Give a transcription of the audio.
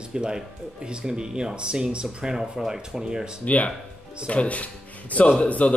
Be like, he's gonna be, singing soprano for like 20 years. Yeah. So the